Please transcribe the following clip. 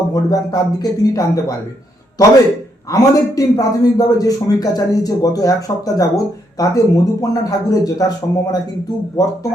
Vote bank তার দিকে তিনি টানতে পারবে। তবে আমাদের টিম প্রাথমিকভাবে যে সমীক্ষা চালিয়েছে গত এক সপ্তাহ যাবৎ, তাতে মধুপর্ণা ঠাকুরের জেতার সম্ভাবনা কিন্তু বর্তমান।